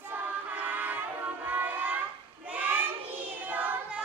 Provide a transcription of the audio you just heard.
A három alatt nem hívott.